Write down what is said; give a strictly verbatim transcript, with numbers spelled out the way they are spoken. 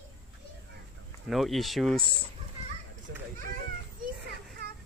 No issues.